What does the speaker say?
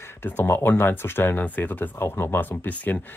das nochmal online zu stellen. Dann seht ihr das auch nochmal so ein bisschen.